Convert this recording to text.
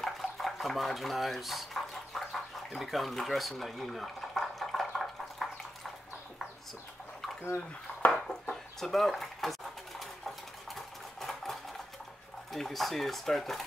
homogenize and become the dressing that you know. So good. It's about, you can see it start to